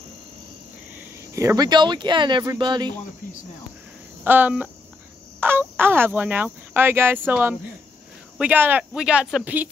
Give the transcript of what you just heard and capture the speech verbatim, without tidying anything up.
Here we go again, everybody. You want a piece now? Um, I'll, I'll have one now. All right, guys. So um, we got our, we got some pizza.